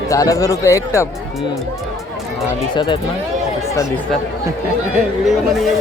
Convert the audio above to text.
4000 रुपये एक टप. हा, दिसत आहेत ना, दिसतात दिसतात.